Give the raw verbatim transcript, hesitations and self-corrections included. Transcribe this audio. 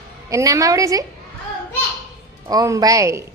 એનું નામ આવડે છે? ઓમભાઈ.